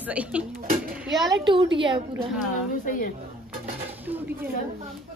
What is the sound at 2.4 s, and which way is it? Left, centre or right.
Speech, left.